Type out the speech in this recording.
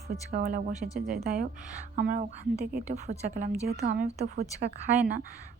ফুচকাওয়ালা বসেছে। যাই হোক, আমরা ওখান থেকে একটু ফুচকা খেলাম। যেহেতু আমি তো ফুচকা খাই না।